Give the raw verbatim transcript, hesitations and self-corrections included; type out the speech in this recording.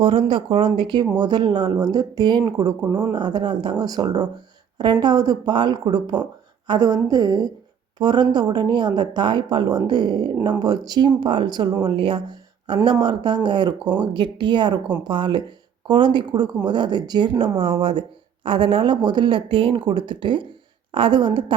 பிறந்த குழந்தைக்கு முதல் நாள் வந்து தேன் கொடுக்கணும்னு அதனால தாங்க சொல்கிறோம். ரெண்டாவது பால் கொடுப்போம். அது வந்து பிறந்த உடனே அந்த தாய்ப்பால் வந்து நம்ம சீம்பால் சொல்லுவோம் இல்லையா, அந்த மாதிரி தாங்க இருக்கும். கெட்டியாக இருக்கும் பால். குழந்தைக்கு கொடுக்கும்போது அது ஜீரணம் ஆகாது. அதனால் முதல்ல தேன் கொடுத்துட்டு அது வந்து.